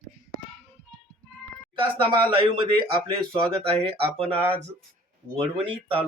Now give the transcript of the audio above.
विकासनामा live मध्ये आपले स्वागत आहे. आपण आज वडवणी तालुका.